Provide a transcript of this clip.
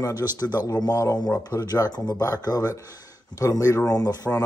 I just did that little mod on where I put a jack on the back of it and put a meter on the front.